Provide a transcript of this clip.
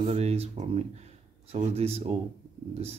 Another A is forming. Suppose this O, this.